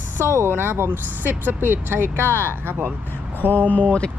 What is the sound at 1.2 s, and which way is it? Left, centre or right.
Speech, right.